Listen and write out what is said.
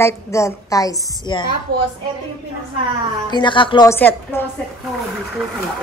Like the ties, yeah. Tapos, eto yung pinaka Pinaka-closet. Closet ko dito sa loob.